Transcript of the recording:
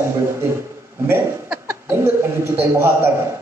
Birthday. Amen? Nindot man kita imuhatag.